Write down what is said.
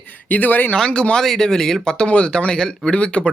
இதுவரை 4 மாத இடைவெளியில் 19 தவணைகள் விடுவிக்கப்பட்டு.